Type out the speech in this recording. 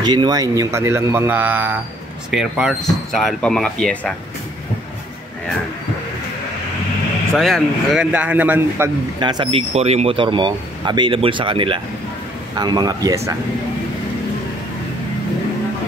Genuine yung kanilang mga spare parts, saan pa mga pyesa. Ayan. So ayan, kagandahan naman pag nasa Big 4 yung motor mo, available sa kanila ang mga pyesa.